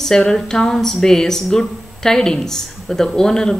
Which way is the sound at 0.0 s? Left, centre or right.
Centre.